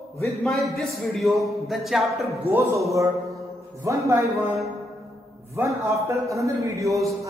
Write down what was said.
With my this video, the chapter goes over one by one, one after another videos.